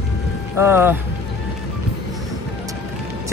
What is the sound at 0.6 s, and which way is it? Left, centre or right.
Speech, centre.